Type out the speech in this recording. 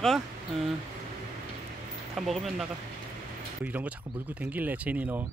나가? 응. 다 먹으면 나가. 이런 거 자꾸 물고 댕길래 제니 너.